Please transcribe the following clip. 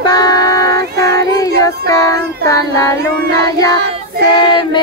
Pajarillos cantan, la luna ya se.